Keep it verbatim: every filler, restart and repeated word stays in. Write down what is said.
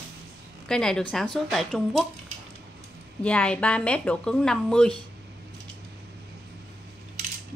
Cây này được sản xuất tại Trung Quốc. Dài ba mét, độ cứng năm mươi.